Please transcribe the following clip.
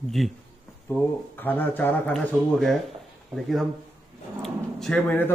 जी। तो खाना चारा खाना शुरू हो गया है, लेकिन हम 6 महीने तक।